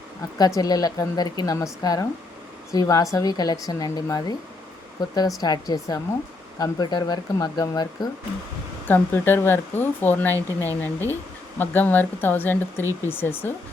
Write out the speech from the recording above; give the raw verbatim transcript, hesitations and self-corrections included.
అక్క చెల్లెళ్ళకందరికీ నమస్కారం. శ్రీ వాసవి కలెక్షన్ అండి మాది. కొత్తగా స్టార్ట్ చేసాము. కంప్యూటర్ వర్క్, మగ్గం work. Computer work four ninety nine అండి. మగ్గం work thousand three pieces.